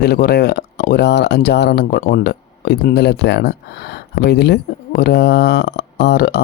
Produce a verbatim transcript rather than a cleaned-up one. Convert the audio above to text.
ഇതിൽ കുറേ ഒരു ആറ് അഞ്ചാറെണ്ണം ഉണ്ട്. ഇത് ഇന്നലത്തെയാണ്. അപ്പോൾ ഇതിൽ ഒരു ആറ്.